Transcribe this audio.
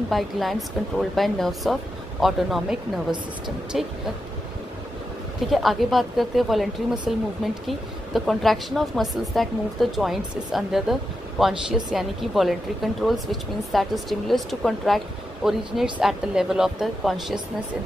By glands controlled by nerves of autonomic nervous system. ठीक है, आगे बात करते हैं voluntary muscle movement की। The contraction of muscles that move the joints is under the conscious यानी कि voluntary controls, which means that the stimulus to contract originates at the level of the consciousness in